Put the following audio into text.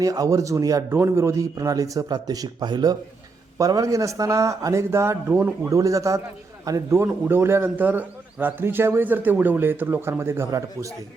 आवर्जून या ड्रोन विरोधी प्रणालीचं प्रात्यक्षिक पाहिलं. परवानगी नसताना अनेकदा ड्रोन उडवले जातात आणि ड्रोन उडवल्यानंतर रात्रीच्या वेळी जर ते उडवले तर लोकांमध्ये घबराट पोचते.